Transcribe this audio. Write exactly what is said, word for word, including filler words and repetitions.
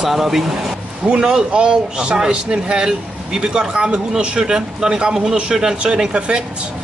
Start op i. hundrede og seksten komma fem. Vi vil godt ramme hundrede og sytten. Når den rammer hundrede og sytten, så er den perfekt.